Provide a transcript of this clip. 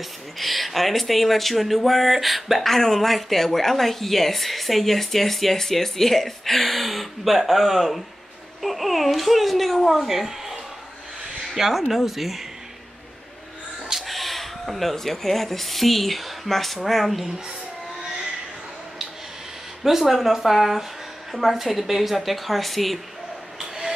Listen, I understand you learned you a new word, but I don't like that word. I like yes. Say yes, yes, yes, yes, yes. But, who this nigga walking? Y'all, I'm nosy. I'm nosy, okay? I have to see my surroundings. But it's 11:05. I'm about to take the babies out their car seat.